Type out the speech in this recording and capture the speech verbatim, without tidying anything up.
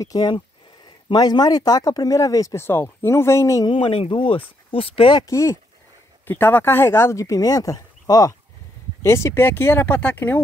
Pequeno. Mas maritaca é a primeira vez, pessoal. E não vem nenhuma, nem duas. Os pés aqui, que tava carregado de pimenta, ó. Esse pé aqui era pra estar que nem o